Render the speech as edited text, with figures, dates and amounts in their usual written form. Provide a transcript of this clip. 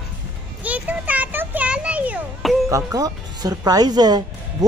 ये तो तातो क्या लाई हो? काका सरप्राइज है। वो।